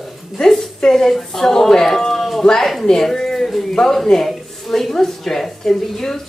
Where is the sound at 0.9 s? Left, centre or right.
Centre.